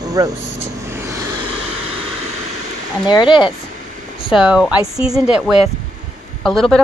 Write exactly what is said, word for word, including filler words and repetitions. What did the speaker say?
Roast. And there it is. So I seasoned it with a little bit of